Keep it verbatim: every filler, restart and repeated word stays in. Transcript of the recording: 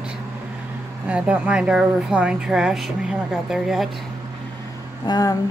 I don't mind our overflowing trash. We haven't got there yet. Um,